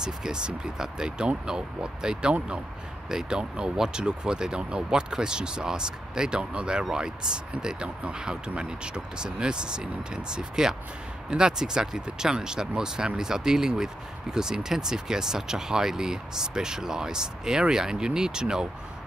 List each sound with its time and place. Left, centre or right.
0.0 s speech: centre